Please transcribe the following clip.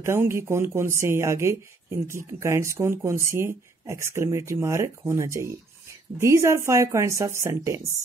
बताऊंगी कौन कौन से हैं आगे, इनकी काइंड्स कौन कौन सी हैं, एक्सक्लेमेटरी मार्क होना चाहिए। These are five kinds of sentence.